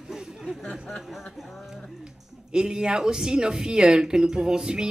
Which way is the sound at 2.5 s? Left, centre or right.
Centre.